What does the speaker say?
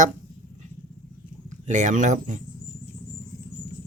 แหลมนะครับ